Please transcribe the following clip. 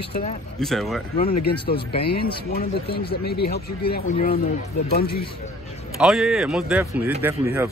To that? You said what? Running against those bands, one of the things that maybe helps you do that when you're on the bungees? Oh, yeah, most definitely. It definitely helps.